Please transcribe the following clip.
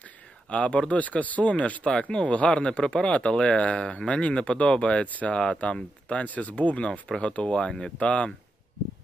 А бордоська суміш, так, ну, гарний препарат, але мені не подобається там танці з бубном в приготуванні та.